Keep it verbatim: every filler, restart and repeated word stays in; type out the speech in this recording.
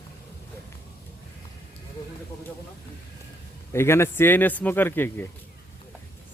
এইখানে chain smoker কে কে?